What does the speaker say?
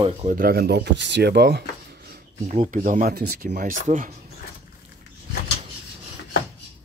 Koje je Dragan Dopuć sjebao, glupi dalmatinski majstor.